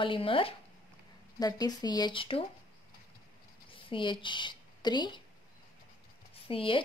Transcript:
Polymer, that is CH2, CH3, CH.